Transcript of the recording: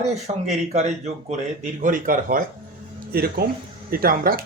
এর সঙ্গে রিকারের যোগ করে দীর্ঘ রিকার হয় এরকম, এটা আমরা।